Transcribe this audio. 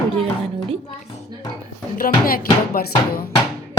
ವಿಡಿಯೋಗಳನ್ನ ನೋಡಿ. ಡ್ರಮ್ ಯಾಕೆ ಇವಾಗ ಬಾರಿಸೋದು?